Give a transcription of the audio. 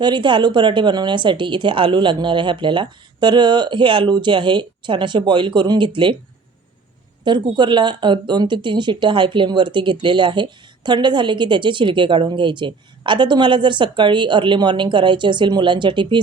तर इथे आलू पराठे बनवण्यासाठी इथे आलू लागणार आहे आपल्याला. तर हे आलू जे आहे छान असे बॉईल करून घेतले. तर कुकरला 2 ते 3 शिट्ट्या हाय फ्लेमवरती घेतलेले आहे. थंड झाले की त्याचे छिलके काढून घ्यायचे. आता तुम्हाला जर सकाळी अर्ली मॉर्निंग करायचे असेल मुलांच्या टिफिन.